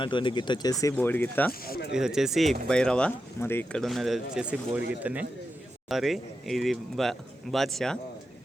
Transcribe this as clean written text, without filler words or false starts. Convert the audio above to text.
అటువంటి గిత్త వచ్చేసి బోడి గిత్త. ఇది వచ్చేసి భైరవ. మరి ఇక్కడ ఉన్నది వచ్చేసి బోడి గిత్తనే. సారీ, ఇది బాద్షా.